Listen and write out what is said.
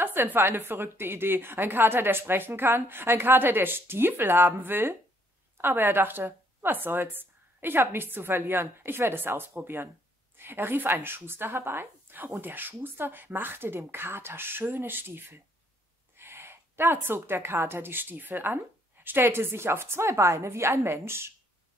Das denn für eine verrückte Idee? Ein Kater, der sprechen kann? Ein Kater, der Stiefel haben will? Aber er dachte, was soll's? Ich habe nichts zu verlieren, ich werde es ausprobieren. Er rief einen Schuster herbei und der Schuster machte dem Kater schöne Stiefel. Da zog der Kater die Stiefel an, stellte sich auf zwei Beine wie ein Mensch.